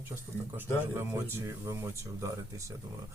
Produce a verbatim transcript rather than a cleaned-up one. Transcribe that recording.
Часто також може в Да, я емоцію, в емоцію вдаритись, я думаю.